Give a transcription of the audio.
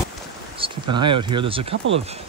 Just keep an eye out here. There's a couple of